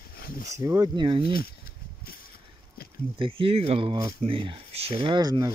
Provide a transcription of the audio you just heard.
И сегодня они не такие голодные. Вчера же на.